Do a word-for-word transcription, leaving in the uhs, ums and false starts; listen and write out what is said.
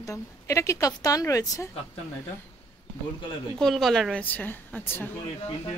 একদম। এটা কি কাফতান রয়েছে? কাপ্তান না, এটা গোল গলা রয়েছে। গোল গলা রয়েছে, আচ্ছা। প্রিন্টের।